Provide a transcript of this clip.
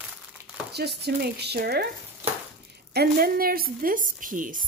just to make sure. And then there's this piece.